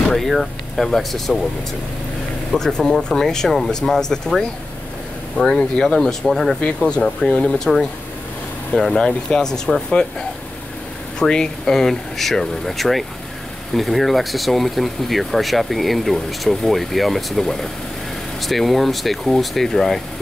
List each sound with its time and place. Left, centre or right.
0.1 s speech: centre
2.5 s speech: centre
6.6 s speech: centre
11.1 s speech: centre